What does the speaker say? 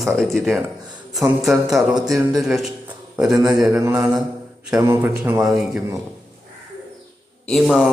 സാഹചര്യമാണ്. സംസ്ഥാനത്ത് 62 ലക്ഷം വരുന്ന ജനങ്ങളാണ് ക്ഷേമ പെൻഷൻ വാങ്ങിക്കുന്നത്. ഈ.